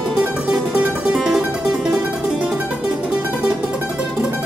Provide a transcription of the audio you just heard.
(no speech)